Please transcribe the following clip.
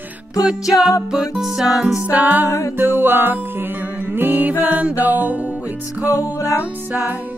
Put your boots on, start the walking, even though it's cold outside.